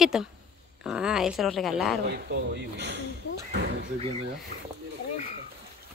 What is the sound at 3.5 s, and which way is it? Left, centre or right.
Slam, right.